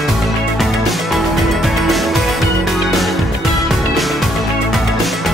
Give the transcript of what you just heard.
(no speech)